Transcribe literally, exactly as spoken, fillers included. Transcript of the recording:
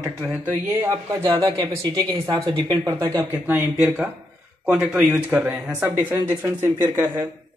Contactor है। तो ये आपका ज़्यादा कैपेसिटी के हिसाब से डिपेंड पड़ता है कि आप कितना एम्पियर का कॉन्टेक्टर यूज कर रहे हैं। सब different different ampere का है।